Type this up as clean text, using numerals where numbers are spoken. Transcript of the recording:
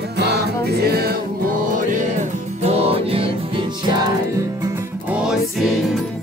Там, где в море тонет печаль, осень.